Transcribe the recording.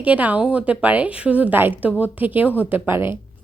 নাও হতে পারে, শুধু দায়িত্ববোধ থেকেও হতে পারে।